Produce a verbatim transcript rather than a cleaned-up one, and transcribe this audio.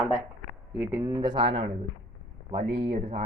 ഈ ടിന്നിന്റെ സാധനമാണിത്, വലിയൊരു സാധനം.